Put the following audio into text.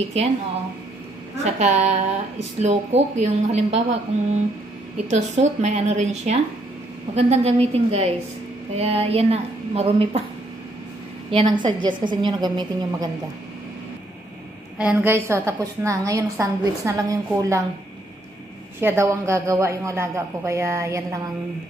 Chicken, oo. Saka slow cook. Yung halimbawa kung ito soup, may ano rin siya. Magandang gamitin, guys. Kaya yan na, marumi pa. Yan ang suggest kasi nyo na gamitin yung maganda. Ayan guys, so tapos na. Ngayon sandwich na lang yung kulang. Siya daw ang gagawa yung alaga ko. Kaya yan lang ang